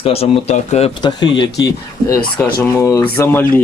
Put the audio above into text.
Скажімо так, птахи, які, скажімо, замалі.